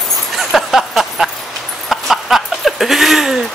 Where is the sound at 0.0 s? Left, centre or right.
Centre.